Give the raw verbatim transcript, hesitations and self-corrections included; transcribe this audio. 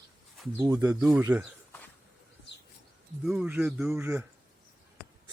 Буде дуже, дуже, дуже.